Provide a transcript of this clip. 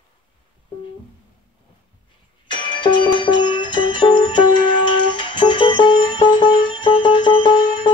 (no speech)